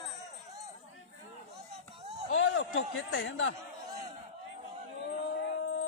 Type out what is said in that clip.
Ôi, raug kiag tes ntag.